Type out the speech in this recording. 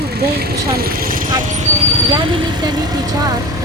उदय ईशानी या निमित्ताने तिच्या.